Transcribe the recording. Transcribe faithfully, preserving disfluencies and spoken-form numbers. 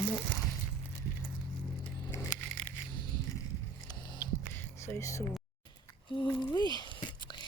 สวยๆโอ้ย